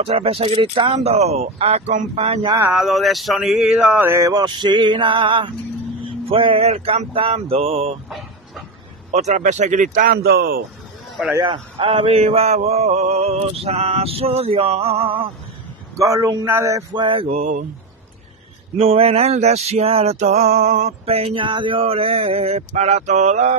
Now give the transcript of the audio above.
Otras veces gritando, acompañado de sonido de bocina, fue él cantando. Otras veces gritando, para allá, a viva voz a su Dios, columna de fuego, nube en el desierto, peña de Horeb para todos.